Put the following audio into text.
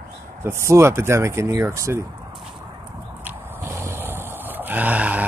The flu epidemic in New York City.